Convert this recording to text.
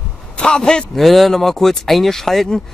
Verpiss! Ne, nochmal kurz eingeschalten.